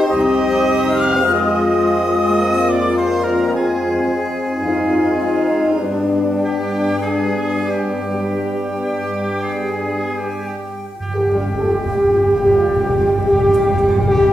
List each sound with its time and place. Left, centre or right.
0.2 s music: right
11.6 s music: centre
14.0 s music: centre